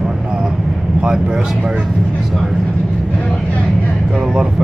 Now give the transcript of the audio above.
On high burst mode, so got a lot of